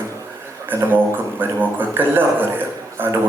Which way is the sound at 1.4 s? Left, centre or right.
Right.